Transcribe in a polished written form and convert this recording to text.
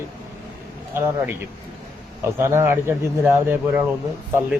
Alarm അടിക്കും. അവസാനം അടിച്ചടിച്ച് ഇന്ന് രാവിലെ ഒരാൾ വന്ന് തള്ളി.